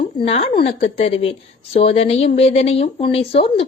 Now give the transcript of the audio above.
நான் உனக்கு தருவேன். சோதனையும் வேதனையும் உன்னை சோர்ந்து